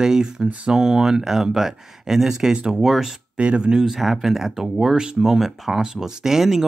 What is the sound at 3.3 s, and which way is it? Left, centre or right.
Speech, right.